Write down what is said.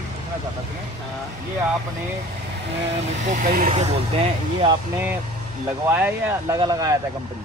पूछना चाहता था मैं, ये आपने मुझको कई लड़के बोलते हैं, ये आपने लगवाया या लगा लगाया था कंपनी?